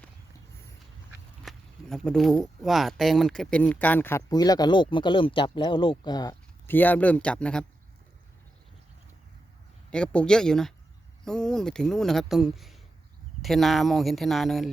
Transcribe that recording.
เรามาดูว่าแตงมันเป็นการขาดปุ๋ยแล้วก็โรคมันก็เริ่มจับแล้วโรค เพลี้ยเริ่มจับนะครับ แต่ก็ปลูกเยอะอยู่นะ นู่นไปถึงนู่นนะครับ ตรง เทนามองเห็นเทนานะ